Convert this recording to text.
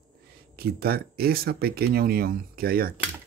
Quitar esa pequeña unión que hay aquí.